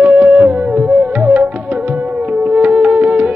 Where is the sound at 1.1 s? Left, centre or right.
Right.